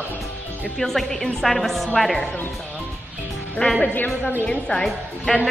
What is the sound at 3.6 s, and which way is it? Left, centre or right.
Speech, left.